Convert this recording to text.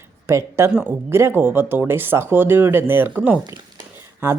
പെട്ടെന്ന് ഉഗ്രകോപത്തോടെ സഹോദരിയുടെ നേർക്ക് നോക്കി.